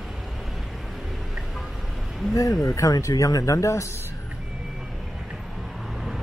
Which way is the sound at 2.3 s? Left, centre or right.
Left.